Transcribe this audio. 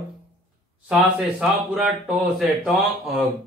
सा से शाहपुरा, टो से टो।